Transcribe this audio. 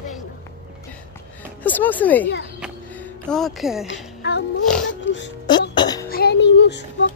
Sas ma samey? Okay. Moest Penny moest.